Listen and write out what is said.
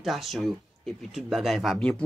Salitasyon yo, epi tout bagay va byen pou.